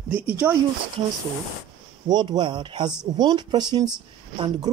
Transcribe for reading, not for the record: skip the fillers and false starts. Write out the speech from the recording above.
The Ijaw Youth Council Worldwide has warned persons and groups.